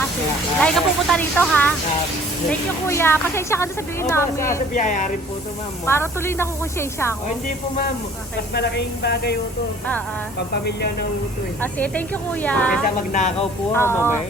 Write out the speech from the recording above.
Sige. Lagi ka pupunta rito, ha? Thank you, kuya. Pasensya ka na sa bigay namin. Opo, sa biyaya rin po ito, ma'am. Para tuloy na kukonsensya ako. Oh, hindi po, ma'am. Mas malaking bagay po ito. Oo. Pampamilya na po ito eh. Sige, thank you, kuya. Kaysa magnakaw po ako, Oo. ma'am. Eh.